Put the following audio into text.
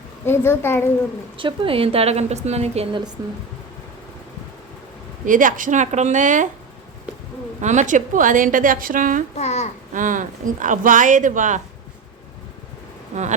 ఏదో తేడా ఉంది. చెప్పు, ఏం తేడా కనిపిస్తుందో నీకు ఏం తెలుస్తుంది? ఏది అక్షరం ఎక్కడ ఉంది? మరి చెప్పు, అదేంటది అక్షరం? ప. వా ఏది? వా.